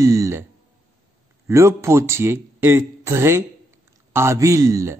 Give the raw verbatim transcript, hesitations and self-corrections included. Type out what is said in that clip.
Le potier est très habile.